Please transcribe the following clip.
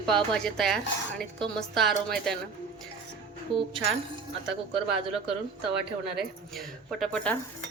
पावभाजी तयार आणि इतकं मस्त आरोम आहे त्यांना, खूप छान. आता कुकर बाजूला करून तवा ठेवणार आहे पटापटा.